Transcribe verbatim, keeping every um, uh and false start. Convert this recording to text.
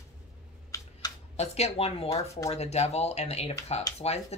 Let's get one more for the Devil and the Eight of Cups. Why is the